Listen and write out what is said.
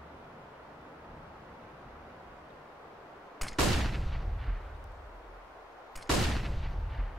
(no speech)